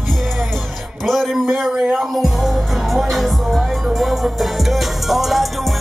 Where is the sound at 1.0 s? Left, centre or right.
Centre.